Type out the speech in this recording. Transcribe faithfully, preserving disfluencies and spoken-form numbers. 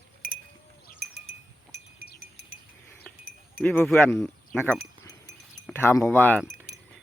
มีเพื่อนๆนะครับ ถามผมว่า